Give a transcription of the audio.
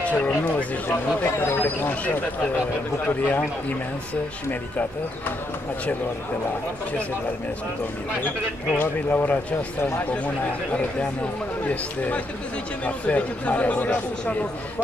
Celor 90 de minute care au declanșat bucuria imensă și meritată a celor de la CS Vladimirescu 2003. Probabil la ora aceasta, în comuna arădeană, este la fel marea ora bucuriei.